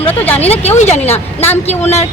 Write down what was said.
আমরা তো জানি না, কেউই জানি না নাম কি ওনার।